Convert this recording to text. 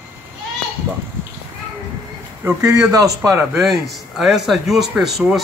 Tá. Eu queria dar os parabéns a essas duas pessoas.